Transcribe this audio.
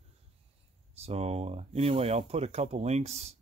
So anyway, I'll put a couple links.